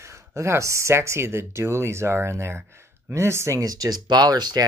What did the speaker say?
Look how sexy the dualies are in there. I mean, this thing is just baller status.